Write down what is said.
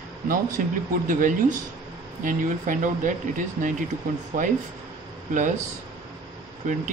Now simply put the values and you will find out that it is 92.5 plus 20.